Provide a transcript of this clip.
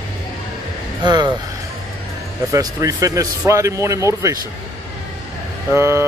FS3 Fitness Friday morning motivation.